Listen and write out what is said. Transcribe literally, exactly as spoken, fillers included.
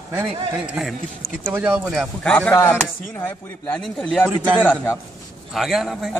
नहीं नहीं, कि, कितने बजे आओ बोले आपको? आपका सीन है, पूरी प्लानिंग कर लिया, कितनी देर आते आप? आ गया ना भाई।